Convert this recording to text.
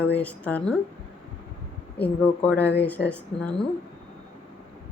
వేస్తాను. ఇంగువ కూడా వేసేస్తున్నాను.